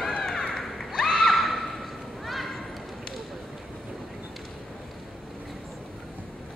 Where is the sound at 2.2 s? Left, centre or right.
Centre.